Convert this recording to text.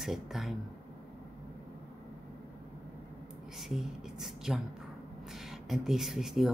Set time. You see, it's jump. And this video.